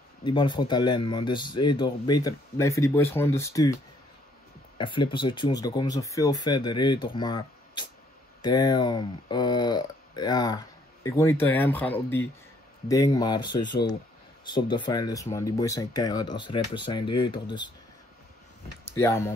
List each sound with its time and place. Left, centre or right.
0.2 s speech: centre
4.7 s speech: centre
18.9 s speech: centre